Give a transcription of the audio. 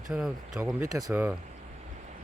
저는 조금 밑에서.